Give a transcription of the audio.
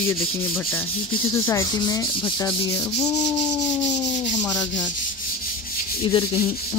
ये देखिए ये भट्टा है, ये पीछे सोसाइटी में भट्टा भी है। वो हमारा घर इधर कहीं।